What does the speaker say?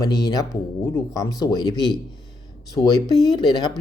มณีนะครับโอ้โหดูความสวยดิพี่ สวยปี๊ดเลยนะครับ